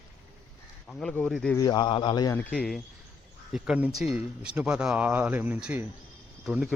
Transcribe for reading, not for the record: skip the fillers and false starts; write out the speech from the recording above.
మంగళగౌరీదేవి ఆలయానికి ఇక్కడి నుంచి విష్ణుపాద ఆలయం నుంచి 2